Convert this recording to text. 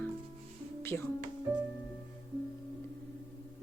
Pio.